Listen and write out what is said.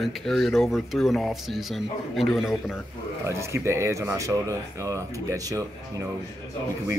And carry it over through an off season into an opener. Just keep that edge on our shoulder, keep that chip. You know, we